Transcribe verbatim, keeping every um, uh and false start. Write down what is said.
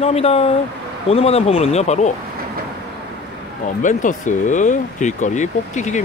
합니다. 오늘 만난 보물은요, 바로 어, 멘토스 길거리 뽑기 기계입니다.